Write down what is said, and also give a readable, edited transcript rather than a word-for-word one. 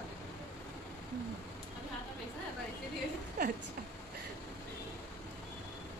अभी हाथ में पैसा है, इसीलिए। अच्छा।